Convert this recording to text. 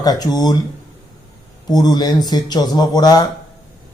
চুল, পুরু লেন্সের চশমা পরা।